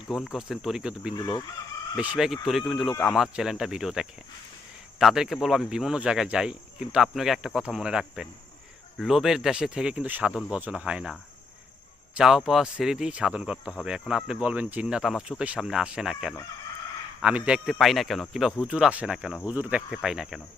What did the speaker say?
গ্রহণ করছেন তরিকত বিন্দু লোক, বেশিরভাগই তরিকত বিন্দু লোক আমার চ্যানেলটা ভিডিও দেখে, তাদেরকে বলবো আমি বিভিন্ন জায়গায় যাই, কিন্তু আপনাকে একটা কথা মনে রাখবেন, লোভের দেশে থেকে কিন্তু সাধন ভজন হয় না। চাওয়া পাওয়া ছেড়ে দিয়ে সাধন করতে হবে। এখন আপনি বলবেন জিন্নাত আমার চোখের সামনে আসে না কেন, আমি দেখতে পাই না কেন, কিংবা হুজুর আসে না কেন, হুজুর দেখতে পাই না কেন।